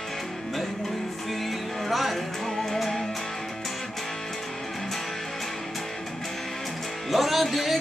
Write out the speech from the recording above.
Make me feel right at home. Lord, I dig.